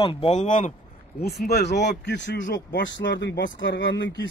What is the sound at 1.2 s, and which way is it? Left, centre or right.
Speech, left.